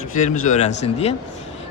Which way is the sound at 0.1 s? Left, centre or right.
Left.